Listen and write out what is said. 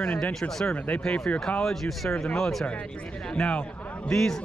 An indentured servant. They pay for your college, you serve the military. Now, these